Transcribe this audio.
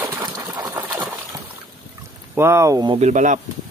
Wow, mobil balap.